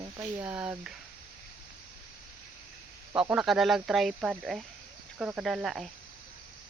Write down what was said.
Payag. Wa ko nakadalag tripod eh. Ko nakadala eh.